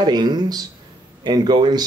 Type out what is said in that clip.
Settings and go